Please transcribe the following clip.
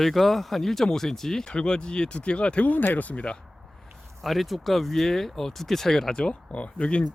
얘가 한 1.5cm, 결과지의 두께가 대부분 다 이렇습니다. 아래쪽과 위에 두께 차이가 나죠. 여긴.